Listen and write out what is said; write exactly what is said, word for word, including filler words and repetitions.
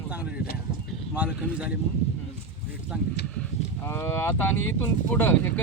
चांगला रेट आहे. माल कमी झाले म्हणून रेट चांगले. अं, आता आणि इथून पुढं हे.